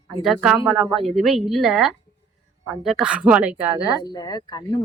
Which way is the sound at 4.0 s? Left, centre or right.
Centre.